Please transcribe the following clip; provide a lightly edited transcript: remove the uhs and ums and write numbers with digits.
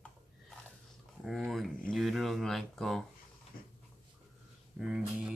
Oh, you look like a.